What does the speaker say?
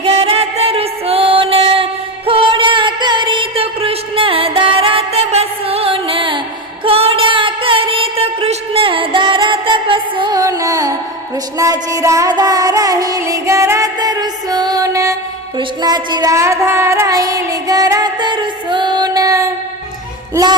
घरात रुसून, खोड्या करीत कृष्ण दारात बसून, खोड्या करीत कृष्ण दारात बसून, कृष्णाची राधा राहिली घरात रुसून, कृष्णाची राधा राहिली घरात रुसून.